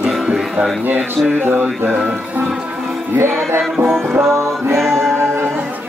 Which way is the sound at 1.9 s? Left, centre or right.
Right.